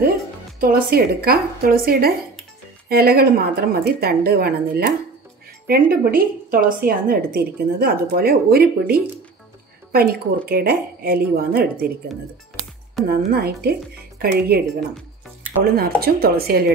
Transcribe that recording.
ഇത് തുളസി എടുക്കാം. തുളസിയുടെ ഇലകൾ മാത്രം മതി, തണ്ട് വേണമെന്നില്ല. 2 പിടി തുളസിയാണ് എടുത്തിരിക്കുന്നത്. അതുപോലെ 1 പിടി പനിക്കൂർക്കയുടെ ഇലയുമാണ് എടുത്തിരിക്കുന്നത്. നന്നായിട്ട് കഴുകിയെടുക്കണം. അവൾ നിറച്ചും തുളസി ഇല.